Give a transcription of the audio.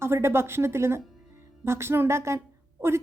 അവരുടെ ഭക്ഷണത്തിലെന്ന്. ഭക്ഷണം ഉണ്ടാക്കാൻ ഒരു